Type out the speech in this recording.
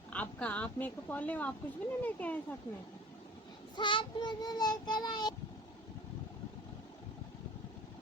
आपका आप मेकअप वाले हो, आप कुछ भी नहीं लेके आए साथ में? साथ में तो लेकर आए.